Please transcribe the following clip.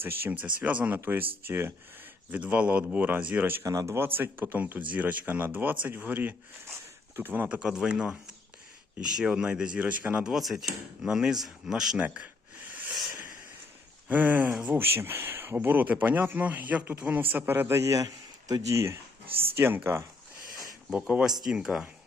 З чим це зв'язано? Тобто від вала отбора зірочка на 20, потім тут зірочка на 20 вгорі. Тут вона така двойна. І ще одна йде зірочка на 20 на низ, на шнек. В общем, обороти понятно, як тут воно все передає. Тоді стінка, бокова стінка.